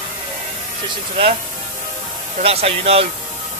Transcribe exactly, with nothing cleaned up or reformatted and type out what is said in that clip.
Sits into there. So that's how you know.